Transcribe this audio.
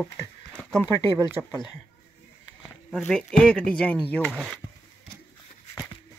Comfortable चप्पल है। और वे एक डिजाइन यो है।